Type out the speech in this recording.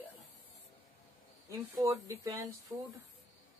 Import depends food.